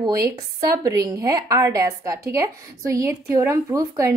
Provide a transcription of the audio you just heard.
वो एक सब रिंग है are dash का, ठीक है। सो ये थ्योरम प्रूफ करने।